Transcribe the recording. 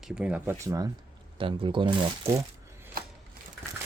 기분이 나빴지만 일단 물건은 왔고.